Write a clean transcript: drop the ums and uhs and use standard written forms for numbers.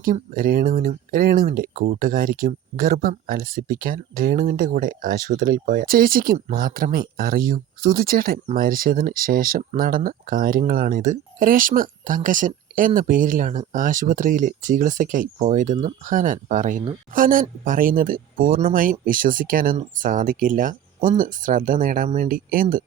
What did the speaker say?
രേണുവിനും രേണുവിന്റെ കൂട്ടുകാരിക്കും ഗർഭം അലസിപ്പിക്കാൻ രേണുവിന്റെ കൂടെ ആശുപത്രിയിൽ പോയ ചേച്ചിക്കും മാത്രമേ അറിയൂ. സുധിച്ചേട്ടൻ മരിച്ചതിന് ശേഷം നടന്ന കാര്യങ്ങളാണിത്. രേഷ്മ തങ്കച്ചൻ എന്ന പേരിലാണ് ആശുപത്രിയിലെ ചികിത്സയ്ക്കായി പോയതെന്നും ഹനാൻ പറയുന്നു. ഹനാൻ പറയുന്നത് പൂർണ്ണമായും വിശ്വസിക്കാനൊന്നും സാധിക്കില്ല. ഒന്ന് ശ്രദ്ധ നേടാൻ വേണ്ടി എന്ത്